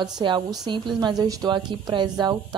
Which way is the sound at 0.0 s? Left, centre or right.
Centre.